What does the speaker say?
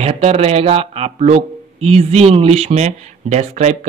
बेहतर रहेगा आप लोग इजी इंग्लिश में डिस्क्राइब।